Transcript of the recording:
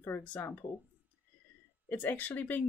For example, it's actually being